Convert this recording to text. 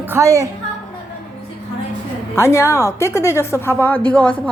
가해. 하고 나면 옷을 갈아입혀야 돼. 아니야, 깨끗해졌어. 봐봐. 네가 와서 봐.